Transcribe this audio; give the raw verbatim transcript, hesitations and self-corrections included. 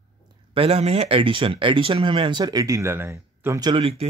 पहला हमें है एडिशन। एडिशन में हमें आंसर एटीन लाना है, तो हम चलो लिखते हैं।